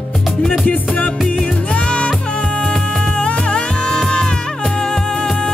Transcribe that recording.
In the kiss of be love.